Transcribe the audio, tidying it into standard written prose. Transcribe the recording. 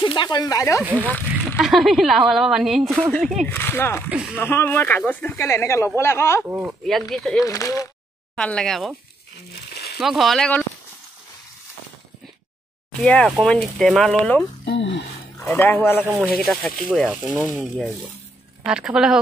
চিন্তা কৰিম বাইদেউ। আমি লাহোৱালৰ পৰা পানী আনিছোঁ বুলি। নহয়, মই কাগজ কেলে এনেকৈ ল'বলৈ আকৌ। ইয়াক দিছোঁ, দিওঁ। ভাল লাগে আকৌ। মই ঘৰলৈ গ'লো। এতিয়া অকণমান টেমা লৈ ল'ম। এদাই হোৱালৈকে মোৰ সেইকেইটা থাকিবই আৰু, কোনেও নিদিয়ে। ভাত খাবলৈ।